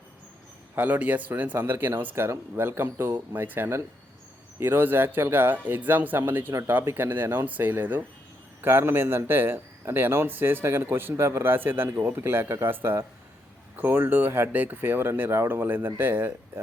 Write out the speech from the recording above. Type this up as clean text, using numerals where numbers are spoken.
Hello dear students, అందరికీ నమస్కారం. Welcome to my channel. ఈరోజు యాక్చువల్గా ఎగ్జామ్కి సంబంధించిన టాపిక్ అనేది అనౌన్స్ చేయలేదు. కారణం ఏంటంటే, అనౌన్స్ చేసినా కానీ క్వశ్చన్ పేపర్ రాసేదానికి ఓపిక లేక కాస్త cold, headache, fever అన్నీ రావడం వల్ల ఏంటంటే.